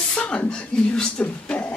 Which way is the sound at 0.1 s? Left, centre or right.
Left.